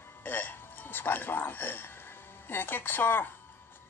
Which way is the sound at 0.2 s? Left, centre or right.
Left.